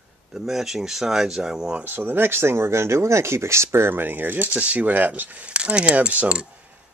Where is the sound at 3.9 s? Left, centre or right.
Right.